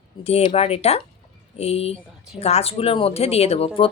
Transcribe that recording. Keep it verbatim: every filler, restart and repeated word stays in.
দিয়ে এবার এটা এই গাছগুলোর মধ্যে দিয়ে দেবো।